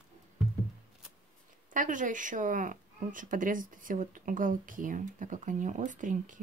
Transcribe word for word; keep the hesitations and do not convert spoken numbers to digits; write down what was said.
Также еще лучше подрезать эти вот уголки, так как они остренькие.